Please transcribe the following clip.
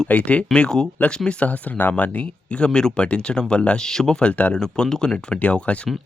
అయితే మీకు లక్ష్మీ సహస్రనామాన్ని ఇక మీరు పఠించడం వల్ల శుభ ఫలితాలను పొందుకునేటువంటి అవకాశం.